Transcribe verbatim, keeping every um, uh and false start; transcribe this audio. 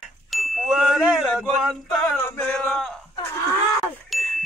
Guarera Guantanamera.